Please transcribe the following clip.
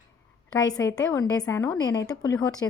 Rice అయితే వండేసాను. నేనైతే పులిహోర.